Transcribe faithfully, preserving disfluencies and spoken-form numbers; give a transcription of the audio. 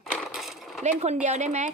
เล่นคนเดียวได้ไหม